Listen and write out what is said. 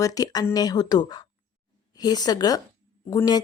अन्याय होतो. हे सगळं गुन्ह्या.